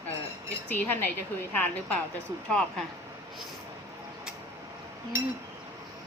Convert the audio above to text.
FC ท่านไหนจะเคยทานหรือเปล่าแต่สุชอบค่ะ